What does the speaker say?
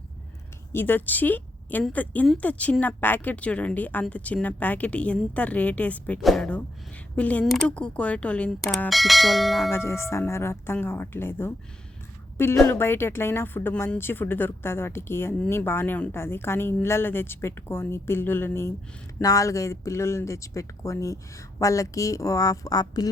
ఇదొచ్చి ఎంత ఎంత చిన్న ప్యాకెట్ చూడండి, అంత చిన్న ప్యాకెట్ ఎంత రేట్ వేసి పెట్టినాడు. వీళ్ళు ఎందుకు కోయటోళ్ళు ఇంత పిచ్చోళ్ళలాగా చేస్తున్నారు అర్థం కావట్లేదు. పిల్లులు బయట ఎట్లయినా ఫుడ్ మంచి ఫుడ్ దొరుకుతుంది వాటికి, అన్నీ బాగానే ఉంటుంది. కానీ ఇళ్ళల్లో తెచ్చి పెట్టుకొని పిల్లులని 4-5 పిల్లులను తెచ్చి పెట్టుకొని వాళ్ళకి ఆ పిల్లు.